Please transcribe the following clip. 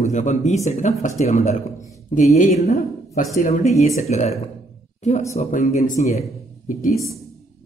கொடுத்துருக்கோம். அப்போ B set தான் ஃபஸ்ட் எலமெண்ட்டாக இருக்கும். இங்கே ஏ இருந்தால் ஃபஸ்ட் எலமெண்ட்டு ஏ செட்டில் தான் இருக்கும். ஓகேவா? ஸோ அப்போ இங்கே என்ன செய்யுங்க, it is.